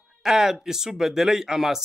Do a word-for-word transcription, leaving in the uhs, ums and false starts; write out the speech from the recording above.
Aad isu beddelay ama.